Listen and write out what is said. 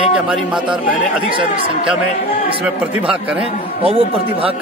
कि हमारी माता और बहनें अधिक से अधिक संख्या में इसमें प्रतिभाग करें और वो प्रतिभाग।